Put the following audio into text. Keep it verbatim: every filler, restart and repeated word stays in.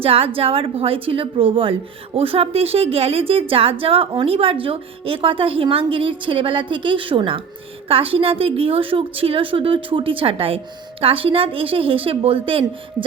জাত যাওয়ার ভয় ছিল প্রবল। ওসব দেশে গেলে যে জাত যাওয়া অনিবার্য, এ কথা হেমাঙ্গিনীর ছেলেবেলা থেকেই শোনা। কাশীনাথের গৃহসুখ ছিল শুধু ছুটি ছাটায়। কাশীনাথ এসে হেসে বলতেন।